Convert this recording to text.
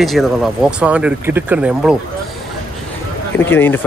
ചെയ്യുന്ന കൊള്ളാം. വോക്സ് വാഗന്റെ ഒരു കിടുക്കൻ എംബ്ലവും എനിക്ക് ഇതിന്റെ.